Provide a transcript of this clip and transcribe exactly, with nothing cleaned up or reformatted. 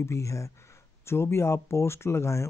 भी है। जो भी आप पोस्ट लगाएं।